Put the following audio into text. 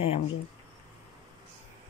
Amo.